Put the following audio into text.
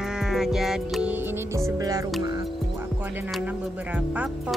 Nah, jadi ini di sebelah rumah aku ada nanam beberapa